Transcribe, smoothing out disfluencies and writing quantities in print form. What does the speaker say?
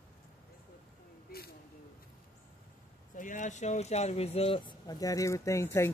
That's what the queen bee gonna do. So y'all showed y'all the results. I got everything taken.